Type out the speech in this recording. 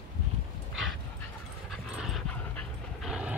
(no speech)